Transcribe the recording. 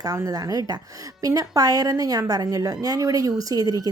ാവുന്നതാണ് കേട്ടോ. പിന്നെ പയറെന്ന് ഞാൻ പറഞ്ഞല്ലോ, ഞാനിവിടെ യൂസ് ചെയ്തിരിക്കുന്നത്.